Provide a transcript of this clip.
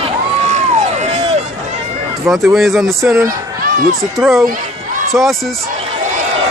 Devontae Williams on the center. Looks to throw. Tosses.